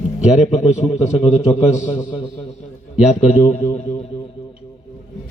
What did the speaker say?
જ્યારે પણ કોઈ શુભ પ્રસંગ હોય તો ચોક્કસ યાદ કરજો.